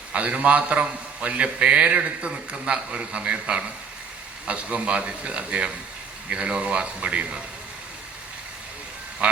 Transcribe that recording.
അതിനുമാത്രം വലിയ പേരെടുത്ത് നിൽക്കുന്ന ഒരു സമയത്താണ് അസുഖം ബാധിച്ച് അദ്ദേഹം ഇഹലോകവാസം വെടിയുന്നത്.